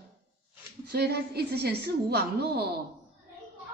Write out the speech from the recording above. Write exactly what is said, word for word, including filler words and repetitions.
所以它一直显示无网络。